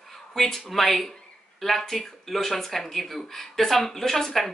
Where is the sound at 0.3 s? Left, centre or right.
Centre.